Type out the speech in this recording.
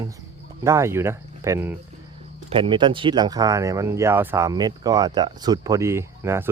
ได้อยู่นะแผ่นเมทัลชีตหลังคาเนี่ยมันยาว 3 เมตรก็อาจจะสุดพอดีนะ